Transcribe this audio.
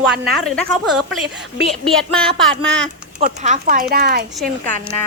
วันนะ หรือถ้าเขาเผลอเปลี่ยนเบียดมาปาดมากด park ไฟได้เช่นกันนะ